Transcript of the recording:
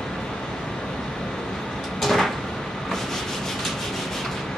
(no speech)